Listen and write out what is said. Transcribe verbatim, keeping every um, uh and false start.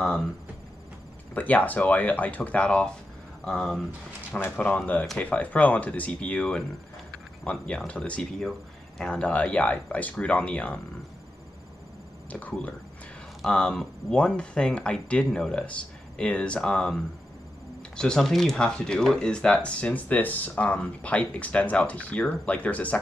Um, but yeah, so I, I took that off, um, and I put on the K five Pro onto the C P U and on, yeah, onto the C P U, and uh, yeah, I, I screwed on the, um, the cooler. Um, one thing I did notice is, um, so something you have to do is that since this, um, pipe extends out to here, like there's a